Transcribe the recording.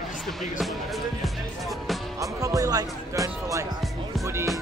It's the biggest one I've done yet. I'm probably like going for like hoodies.